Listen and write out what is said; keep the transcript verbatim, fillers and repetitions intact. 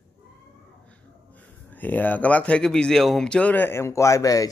Thì các bác thấy cái video hôm trước đấy em quay về.